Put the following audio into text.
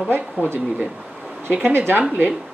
খোঁজ নিলেন। সেখানে জানলেন।